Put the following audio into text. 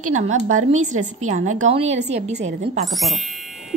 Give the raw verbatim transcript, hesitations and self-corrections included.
நம்ம பர்மீஸ் ரெசிபியான கவுனி அரிசி எப்படி செய்கிறதுன்னு பார்க்க போகிறோம்.